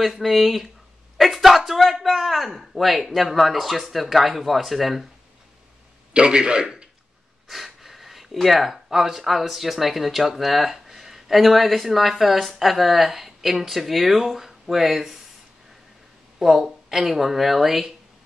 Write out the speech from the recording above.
With me, it's Dr. Eggman! Wait, never mind, it's just the guy who voices him. Don't be frightened. Yeah, I was just making a joke there. Anyway, this is my first ever interview with, well, anyone really.